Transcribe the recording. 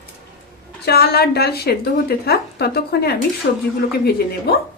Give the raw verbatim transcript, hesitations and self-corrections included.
চাল আর ডাল সেদ্ধ হতে থাক, ততক্ষণে আমি সবজিগুলোকে ভেজে নেব।